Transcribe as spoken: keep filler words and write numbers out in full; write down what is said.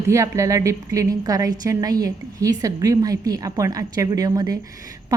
कधी आपल्याला deep cleaning करायचे नाही आहेत, ही सगळी माहिती आपण आजच्या व्हिडिओमध्ये.